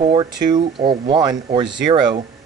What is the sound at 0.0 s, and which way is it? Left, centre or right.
Speech, centre.